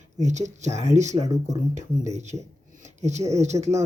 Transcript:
याचे 40 लाडू करून ठेवून द्यायचे. याच्यातला.